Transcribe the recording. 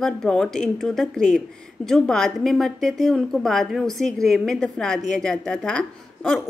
Were brought into the grave. जो बाद में मरते थे उनको बाद में उसी ग्रेव में दफना दिया जाता था और।